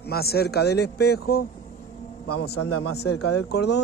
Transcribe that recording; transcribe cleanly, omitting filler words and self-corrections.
Más cerca del espejo, vamos a andar más cerca del cordón.